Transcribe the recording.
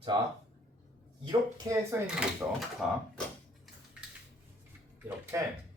자, 이렇게 써 있는 게 있어. 자, 이렇게.